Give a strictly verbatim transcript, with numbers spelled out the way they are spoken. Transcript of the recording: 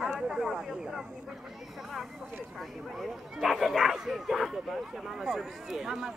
Zobacz, ja mama zrobi zdjęcie.